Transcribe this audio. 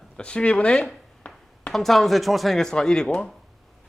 자, 12분의 3차 함수의 최고차항의 계수가 1이고.